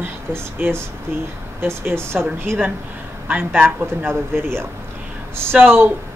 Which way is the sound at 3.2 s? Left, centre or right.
Right.